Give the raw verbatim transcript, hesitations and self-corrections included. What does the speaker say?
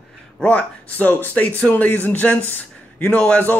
Right, so stay tuned, ladies and gents. You know, as always.